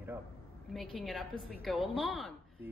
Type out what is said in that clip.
Making it up as we go along.